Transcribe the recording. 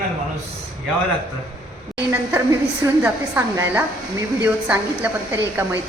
माणूस यावं लागतं. आणि नंतर मी विसरून जाते सांगायला. मी व्हिडिओत सांगितलं, पण तरी एका मैत्रिणी.